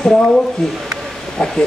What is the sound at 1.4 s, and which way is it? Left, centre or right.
Speech, left.